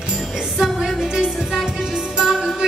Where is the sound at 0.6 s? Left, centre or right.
Centre.